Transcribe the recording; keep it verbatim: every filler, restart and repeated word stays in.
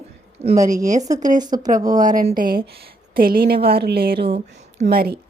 మరి యేసుక్రీస్తు ప్రభువారంటే తెలియని వారు లేరు. మరి.